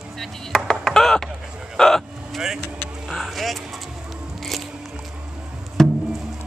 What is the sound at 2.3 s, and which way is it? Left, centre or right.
Vehicle, centre.